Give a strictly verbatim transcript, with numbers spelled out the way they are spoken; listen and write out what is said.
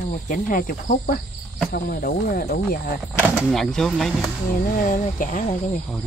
Một chỉnh hai chục phút á, xong rồi đủ đủ giờ. Nhận xuống lấy nhận. Nghe nó nó trả lại cái gì.